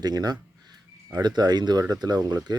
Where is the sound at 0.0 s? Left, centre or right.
Right.